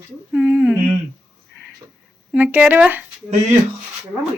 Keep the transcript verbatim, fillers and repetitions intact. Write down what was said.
ഉം. ഉം. എന്നാ കേറി വാ. അയ്യോ.